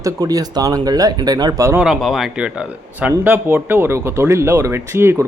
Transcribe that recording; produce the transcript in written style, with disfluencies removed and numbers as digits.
கூடிய ஸ்தானங்களில் இன்றைய நாள் 11ஆம் பாவம் ஆக்டிவேட் ஆகுது. சண்டை போட்டு ஒரு தொழிலில் ஒரு வெற்றியை.